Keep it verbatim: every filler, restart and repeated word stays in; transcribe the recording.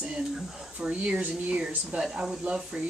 And for years and years, but I would love for you.